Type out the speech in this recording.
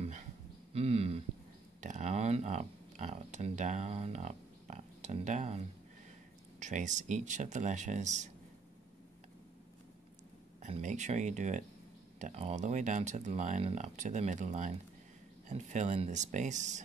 M, M, down, up, out and down, up, out and down. Trace each of the letters and make sure you do it all the way down to the line and up to the middle line, and fill in the space.